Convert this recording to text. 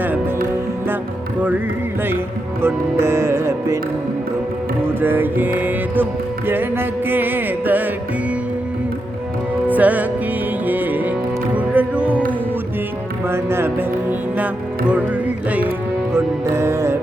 மனமெல்லாம் கொள்ளை கொண்ட பின்பும் குறையேதும் எனக்கேதடி சகியே. குழலூதி மனமெல்லாம் கொள்ளை கொண்ட.